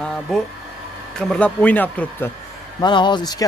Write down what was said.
Bu qimirlab o'ynab turibdi. Mana hozir ichkari.